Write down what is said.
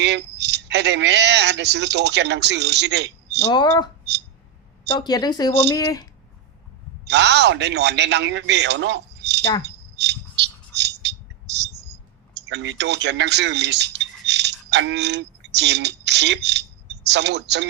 ให้ได้แหม ให้ได้ซื้อโต๊ะเขียนหนังสือสิเด้ โอ้ โต๊ะเขียนหนังสือบ่มี อ้าว ได้นอนได้นั่งไม่เบี้ยวเนาะ จ้ะ คันมีโต๊ะเขียนหนังสือ มีอันคีมคีบสมุดสม